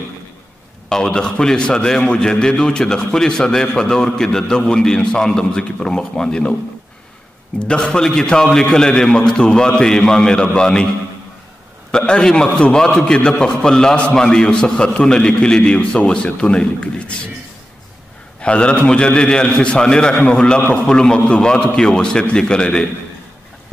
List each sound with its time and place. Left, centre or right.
0.8 s a man's voice: centre
7.5 s a man's voice: centre
12.1 s a man's voice: centre
18.4 s a man's voice: left